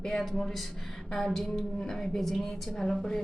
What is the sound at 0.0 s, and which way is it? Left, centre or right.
A woman's voice, centre.